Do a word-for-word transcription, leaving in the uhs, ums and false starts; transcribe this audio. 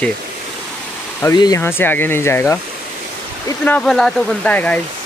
अब ये यहाँ से आगे नहीं जाएगा, इतना भला तो बनता है गाइस।